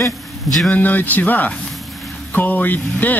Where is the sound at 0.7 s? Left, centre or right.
Left.